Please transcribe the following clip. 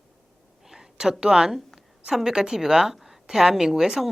저 또한 산부인과 TV가 대한민국의